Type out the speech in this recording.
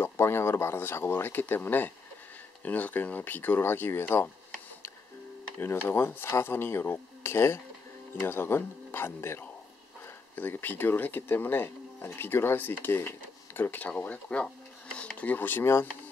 역방향으로 말아서 작업을 했기 때문에 이 녀석과 이 녀석 비교를 하기 위해서 이 녀석은 사선이 요렇게, 이 녀석은 반대로. 그래서 이게 비교를 했기 때문에, 아니 비교를 할 수 있게 그렇게 작업을 했고요. 두 개 보시면.